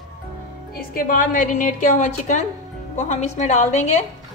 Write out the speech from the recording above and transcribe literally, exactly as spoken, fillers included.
इसके बाद मैरिनेट किया हुआ चिकन वो हम इसमें डाल देंगे।